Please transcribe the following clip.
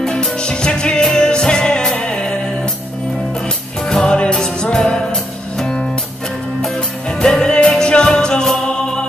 She took his hand and caught his breath, and then they jumped on.